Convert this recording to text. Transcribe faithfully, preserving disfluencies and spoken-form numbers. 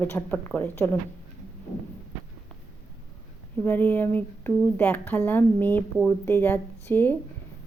ঝটপট করে, চলুন। এবারে আমি একটু দেখালাম, মেয়ে পড়তে যাচ্ছে।